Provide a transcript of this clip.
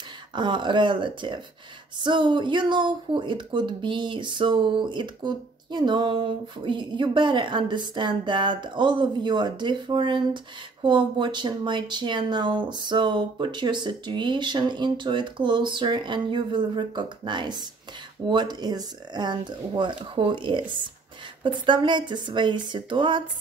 relative. So you know who it could be, so it could, you know, you better understand that all of you are different who are watching my channel, so put your situation into it closer and you will recognize what is and who is. Подставляйте свои ситуации.